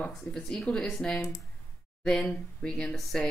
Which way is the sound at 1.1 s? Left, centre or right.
Left.